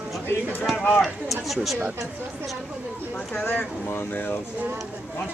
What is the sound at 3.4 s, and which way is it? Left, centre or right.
Speech, left.